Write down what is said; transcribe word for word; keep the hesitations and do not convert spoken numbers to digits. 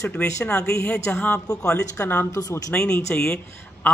Situation आ गई है जहां आपको कॉलेज का नाम तो सोचना ही नहीं चाहिए।